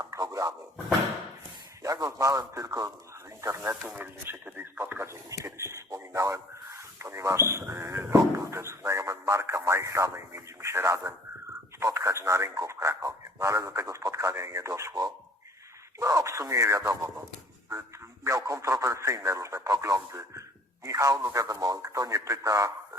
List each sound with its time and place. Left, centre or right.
0.0 s a sound: right
1.8 s speech: right
3.8 s speech: right
5.3 s speech: right